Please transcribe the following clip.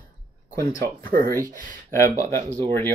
Quintock Brewery, but that was already